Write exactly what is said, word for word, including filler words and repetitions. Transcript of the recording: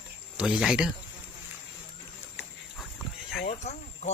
ตัวใหญ่ๆเด้อ ขอครั้งขอ